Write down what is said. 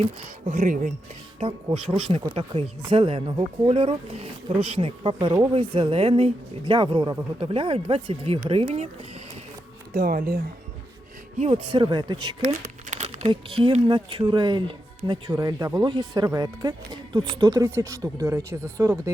Гривень. Також рушник отакий зеленого кольору. Рушник паперовий, зелений. Для Аврора виготовляють 22 гривні. Далі. І от серветочки такі натюрель, да, вологі серветки. Тут 130 штук, до речі, за 49.